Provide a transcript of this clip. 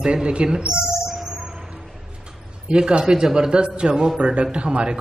से, लेकिन ये काफ़ी ज़बरदस्त जो वो प्रोडक्ट हमारे।